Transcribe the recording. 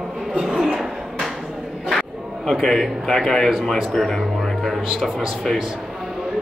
Okay, that guy is my spirit animal right there, stuffing his face.